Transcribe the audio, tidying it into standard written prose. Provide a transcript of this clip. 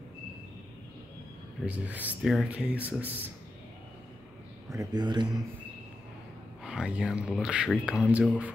There's the staircases for the building. High-end luxury condo.